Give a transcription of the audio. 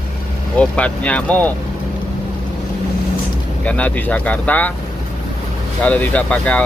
Obat nyamuk. Karena di Jakarta kalau tidak pakai